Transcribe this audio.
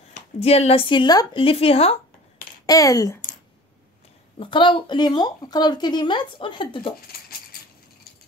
ديال la syllabe اللي فيها L. نقراو les mots، نقراو الكلمات ونحددو.